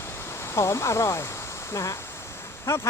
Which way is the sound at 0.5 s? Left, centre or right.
Left.